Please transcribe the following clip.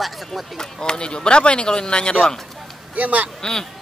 Pak, sekmeting. Oh, ini jual. Berapa ini kalau ini nanya doang? Iya, Mak.